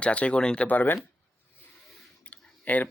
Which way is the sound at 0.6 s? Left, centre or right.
Left.